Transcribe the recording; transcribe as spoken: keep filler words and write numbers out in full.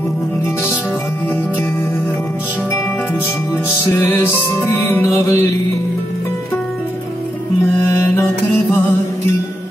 Μόλις πάει καιρός που ζούσε στην αυλή με ένα κρεβάτι.